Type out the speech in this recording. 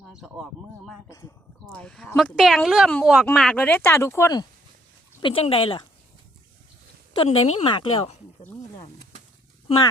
มันก็ออกมือมากก็สิคอยข้าว มักแตงเริ่มออกหมากแล้วเด้จ้าทุกคน เป็นจังใดล่ะ ต้นใดมีหมากแล้ว มันก็มีแล้ว หมาก